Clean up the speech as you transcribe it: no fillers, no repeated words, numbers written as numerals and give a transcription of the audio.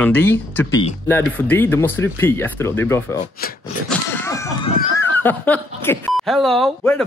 Från D to P. När du får D, då måste du P efter då. Det är bra för ja. Okay. Hello, where the